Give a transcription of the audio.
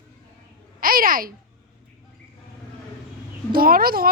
এই রাই, ধরো ধরো।